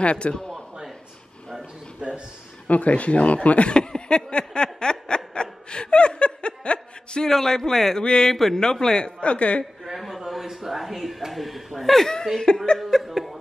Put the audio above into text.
Have to. Don't want plants. That's. Okay, she don't want plants. She don't like plants. We ain't putting no plants. Okay. Grandmother always put, I hate the plants. Fake real, don't want.